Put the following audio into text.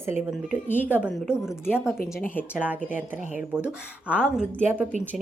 ಅಲ್ಲಿ ಬಂದ್ಬಿಟ್ಟು ಈಗ ಬಂದ್ಬಿಟ್ಟು ವೃದ್ಧಾಪ್ಯ ಪಿಂಚಣಿ ಹೆಚ್ಚಳ ಆಗಿದೆ ಅಂತಲೇ ಹೇಳ್ಬೋದು. ಆ ವೃದ್ಧಾಪ್ಯ ಪಿಂಚಣಿ.